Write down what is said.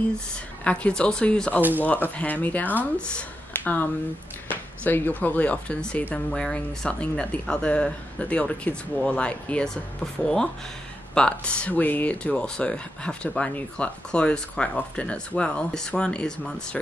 Our kids also use a lot of hand-me-downs. So you'll probably often see them wearing something that the older kids wore like years before. But we do also have to buy new clothes quite often as well. This one is Munster.